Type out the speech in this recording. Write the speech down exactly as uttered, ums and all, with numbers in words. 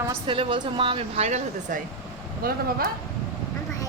আমার ছেলে বলছে, মা আমি ভাইরাল হতে চাই। বলো তো বাবা।